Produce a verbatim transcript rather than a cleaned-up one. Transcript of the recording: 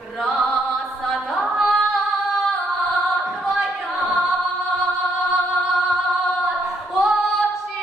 Красота твоя.